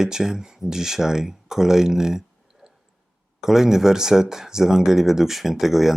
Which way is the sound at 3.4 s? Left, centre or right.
Centre.